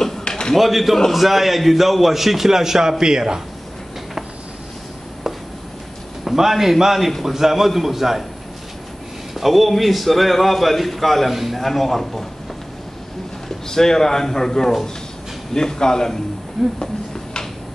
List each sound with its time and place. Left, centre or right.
0.6 s a man's voice: centre; by 3.4 s right
6.2 s a man's voice: centre
7.1 s a man's voice: centre
7.3 s a man's voice: centre
9.3 s a man's voice: centre
13.7 s a man's voice: centre
16.6 s a man's voice: centre